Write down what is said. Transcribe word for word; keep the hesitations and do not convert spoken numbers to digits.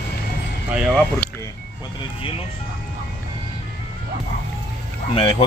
Allá va porque fue a tres hielos. Me dejó.